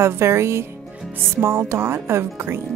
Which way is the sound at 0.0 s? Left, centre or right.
Right.